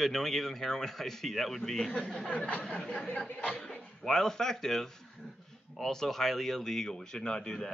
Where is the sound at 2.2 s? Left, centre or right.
Left.